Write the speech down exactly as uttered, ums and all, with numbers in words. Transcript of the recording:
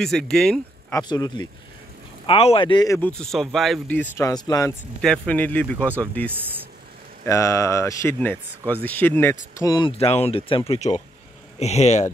This again? Absolutely. How are they able to survive these transplants? Definitely because of this uh, shade nets, because the shade net toned down the temperature here.